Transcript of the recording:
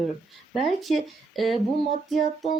Belki bu maddiyattan.